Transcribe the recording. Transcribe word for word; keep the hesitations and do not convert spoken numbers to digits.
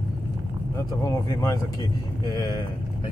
Então vamos ouvir mais aqui. É, a